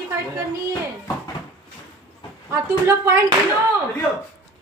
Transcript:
Fight करनी है और तुम लोग पॉइंट गिनो।